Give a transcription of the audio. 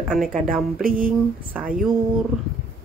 Aneka dumpling, sayur.